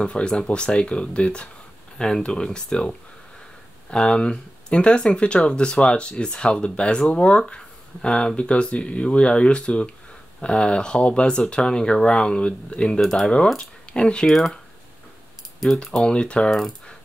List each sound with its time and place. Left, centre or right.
0.0 s speech: centre
13.0 s speech: centre
13.6 s speech: centre
14.2 s mechanisms: centre
15.8 s speech: centre
16.4 s mechanisms: centre